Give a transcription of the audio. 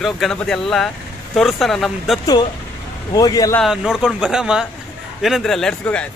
ಗಣಪತಿ ಎಲ್ಲ ತೋರಿಸ್ತಾನ ನಮ್ಮ ದತ್ತು, ಹೋಗಿ ಎಲ್ಲ ನೋಡ್ಕೊಂಡು ಬರಮ್ಮ. ಏನಂದ್ರೆ let's go guys.